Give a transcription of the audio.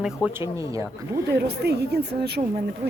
Не хоче ніяк. Буде рости. Єдине, що в мене.